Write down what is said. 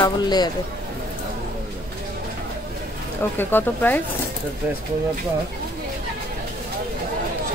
Double লেয়ারে। ওকে, কত price? Price পড়বে আপনার।